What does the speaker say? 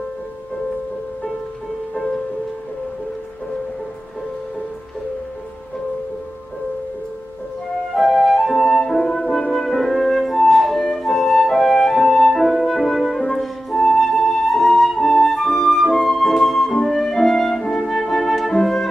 (no speech)